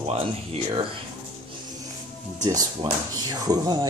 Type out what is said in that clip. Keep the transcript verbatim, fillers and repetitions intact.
One here. This one here.